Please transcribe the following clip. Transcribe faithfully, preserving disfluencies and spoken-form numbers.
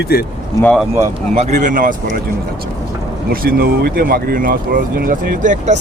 মাগরিবের নামাজ পড়ার জন্য যাচ্ছেন, মসজিদ নববীতে মাগরিবের নামাজ পড়ার জন্য যাচ্ছেন। এটা একটা।